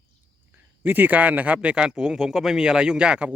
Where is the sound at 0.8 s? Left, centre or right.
Right.